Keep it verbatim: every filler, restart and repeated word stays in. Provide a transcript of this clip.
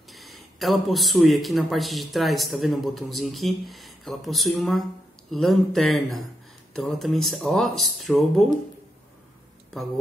Ela possui aqui na parte de trás, tá vendo um botãozinho aqui? Ela possui uma lanterna. Então ela também, ó, strobo, apagou.